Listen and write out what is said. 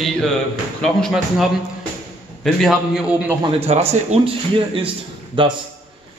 Die Knochenschmerzen haben. Denn wir haben hier oben nochmal eine Terrasse und hier ist das